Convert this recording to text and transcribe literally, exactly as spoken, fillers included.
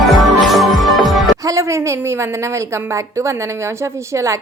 Hello friends, నేను మీ వందన. Welcome back to Vandana Vyansh official.